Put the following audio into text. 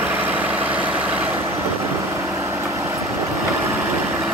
(no speech)